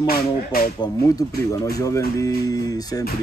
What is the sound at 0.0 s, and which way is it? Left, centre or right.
Speech, left.